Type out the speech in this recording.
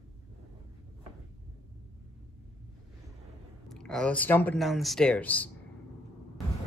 Let's jump down the stairs.